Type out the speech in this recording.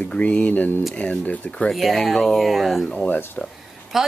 The green and at the correct angle and all that stuff. Probably.